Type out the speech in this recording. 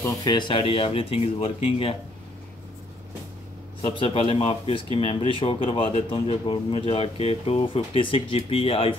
तो Face ID everything is working है। सबसे पहले मैं आपको इसकी मेमोरी शो करवा देता हूँ, जो अबाउट में जाके 256 GB है।